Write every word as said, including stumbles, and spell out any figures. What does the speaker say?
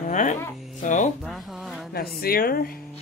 Alright, so Nasir.